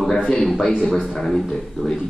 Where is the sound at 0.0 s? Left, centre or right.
Centre.